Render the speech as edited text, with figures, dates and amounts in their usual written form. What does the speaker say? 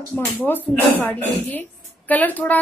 बहुत सुंदर साड़ी है ये। कलर थोड़ा।